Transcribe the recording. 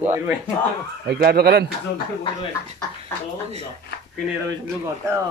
Ay klaro ka ron. Kinira yung sugot.